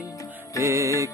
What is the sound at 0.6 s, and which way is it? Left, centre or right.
Music, right.